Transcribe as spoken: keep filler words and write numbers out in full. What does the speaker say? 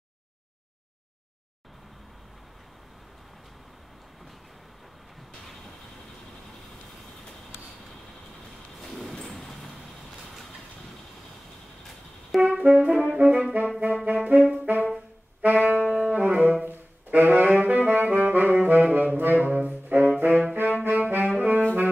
(no speech)